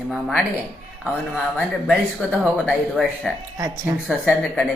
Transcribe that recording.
ಮಾಡಿ ಅವನು ಅಂದ್ರೆ ಬೆಳೆಸ್ಕೊತ ಹೋಗೋದು 5 ವರ್ಷ. ಹಿಂಗೆ ಸೊಸೆಂದ್ರ ಕಡೆ.